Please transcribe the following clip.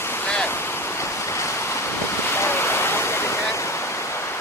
Left.